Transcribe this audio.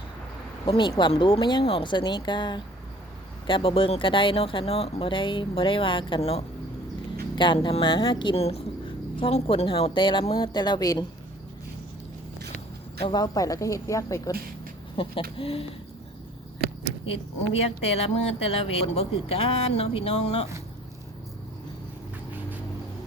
บ่มีความรู้มาหยังของซะนี้ก็บ่เบิ่งก็ได้เนาะค่ะเนาะบ่ได้ว่ากันเนาะ การทำมาหากิน ของคนเฮาแต่ละมื้อแต่ละเวน เอาเว้าไปแล้วก็เฮ็ดเวียกไปก่อน เฮ็ดเวียกแต่ละมื้อแต่ละเวนบ่คือกันเนาะพี่น้องเนาะ